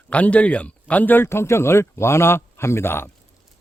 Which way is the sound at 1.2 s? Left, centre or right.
Left.